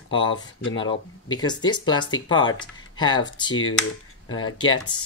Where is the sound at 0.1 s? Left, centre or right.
Centre.